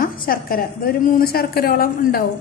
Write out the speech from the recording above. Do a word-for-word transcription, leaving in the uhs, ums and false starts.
ശർക്കര, ഇതൊരു മൂന്ന് ശർക്കരയോളം ഉണ്ടാവും.